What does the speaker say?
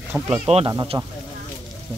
Thoob plaws puag nram no tso.